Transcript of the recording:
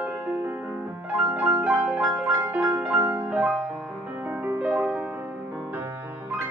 (no speech)